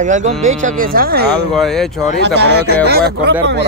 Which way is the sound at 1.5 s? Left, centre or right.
Centre.